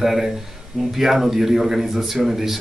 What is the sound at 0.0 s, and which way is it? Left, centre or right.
A man's voice, centre.